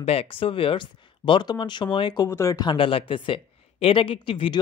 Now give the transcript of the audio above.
Back. So viewers, বর্তমান সময়ে কবুতরের ঠান্ডা লাগতেছে। এর আগে একটি ভিডিও।